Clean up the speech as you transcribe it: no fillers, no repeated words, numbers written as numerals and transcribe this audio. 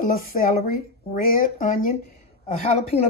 A little celery, red onion, a jalapeno.